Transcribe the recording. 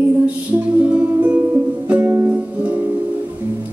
Lasciò.